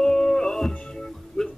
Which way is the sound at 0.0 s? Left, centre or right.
Centre.